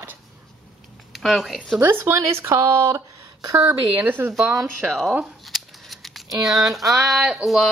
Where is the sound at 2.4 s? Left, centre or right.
Right.